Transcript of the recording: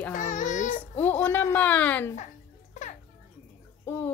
Hours? Oo naman. Oo.